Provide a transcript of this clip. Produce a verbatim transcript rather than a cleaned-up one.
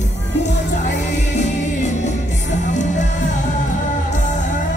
หัวใจ สำได้